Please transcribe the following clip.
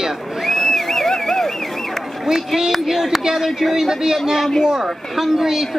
We came here together during the Vietnam War, hungry for